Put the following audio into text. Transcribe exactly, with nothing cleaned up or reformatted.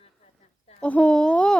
โอ้โห